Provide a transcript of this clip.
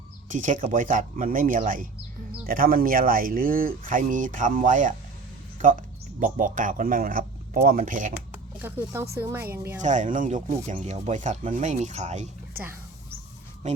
ที่เช็คกับบริษัทมันไม่มีอะไร แต่ถ้ามันมีอะไรหรือใครมีทำไว้อะก็บอกกล่าวกันบ้างนะครับ เพราะว่ามันแพง ก็คือต้องซื้อใหม่อย่างเดียว ใช่ มันต้องยกลูกอย่างเดียว บริษัทมันไม่มีขาย จ้ะ ไม่